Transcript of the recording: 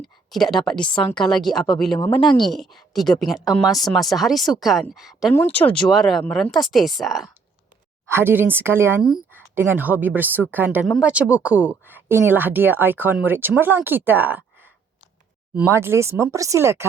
Tidak dapat disangka lagi apabila memenangi tiga pingat emas semasa Hari Sukan dan muncul juara merentas desa. Hadirin sekalian, dengan hobi bersukan dan membaca buku, inilah dia ikon murid cemerlang kita. Majlis mempersilakan.